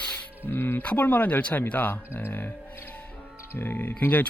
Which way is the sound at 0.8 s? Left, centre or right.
Left.